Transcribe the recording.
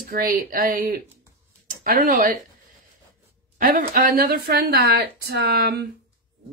Great. I don't know. I have another friend that